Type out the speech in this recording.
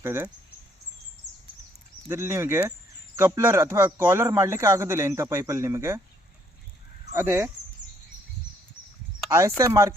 ಇದೆ. ಇದರಲ್ಲಿ ನಿಮಗೆ ಕಪ್ಲರ್ ಅಥವಾ ಕಾಲರ್ ಮಾಡಲಿಕ್ಕೆ ಆಗೋದಿಲ್ಲ ಇಂಥ ಪೈಪಲ್ಲಿ ನಿಮಗೆ. ಅದೇ ISI mark.